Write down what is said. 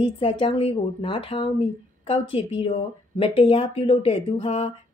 ဒီဇာတ်ကြောင်းလေးကိုနားထောင်ပြီးကောက်ကျစ်ပြီးတော့မတရားပြုလုပ်တဲ့သူဟာ။